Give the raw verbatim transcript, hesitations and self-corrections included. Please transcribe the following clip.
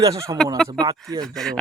আসার সম্ভাবনা আছে, বাঘ কি আসবে?